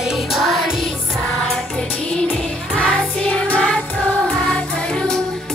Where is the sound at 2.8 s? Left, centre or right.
Centre.